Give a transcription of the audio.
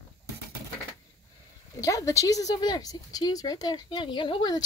Yeah, the cheese is over there. See, cheese right there. Yeah, you know where the